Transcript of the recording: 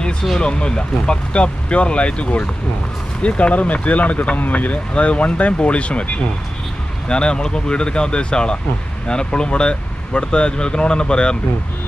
Piece പോലും ഒന്നുമില്ല, പക്ക pure light gold. ഈ കളർ മെറ്റീരിയലാണ് കിട്ടണമെന്നുണ്ടെങ്കിൽ, അതായത് one time polish മതി. നമ്മളിപ്പോൾ വീടെടുക്കാൻ ഉദ്ദേശിച്ച ആളാണ്. ഞാനെപ്പോഴും ഇവിടുത്തെ അജ്മൽക്കിനോട് തന്നെ പറയാറുണ്ട്.